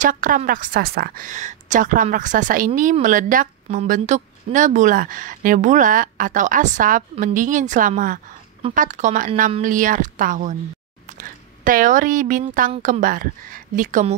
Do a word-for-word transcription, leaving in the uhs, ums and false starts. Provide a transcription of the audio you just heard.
Cakram raksasa. Cakram raksasa ini meledak membentuk nebula. Nebula atau asap mendingin selama empat koma enam miliar tahun. Teori bintang kembar dikemukakan.